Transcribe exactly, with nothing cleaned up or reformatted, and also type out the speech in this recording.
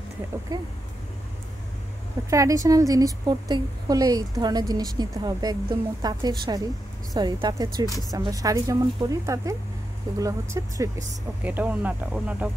ওকে, traditional জিনিস পরতে হলে এই ধরনের জিনিস নিতে হবে। একদম তাঁতের শাড়ি, সরি তাঁতের থ্রি পিস। আমরা শাড়ি যেমন পরি তাঁতের, এগুলো হচ্ছে থ্রি পিস। ওকে, এটা ওড়নাটা, ওড়নাটাও।